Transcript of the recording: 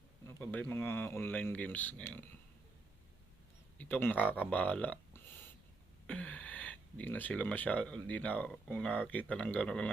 Ano pa ba yung mga online games ngayon? Itong nakakabahala. Di na sila masyado, di na kung nakakita ng gano'n.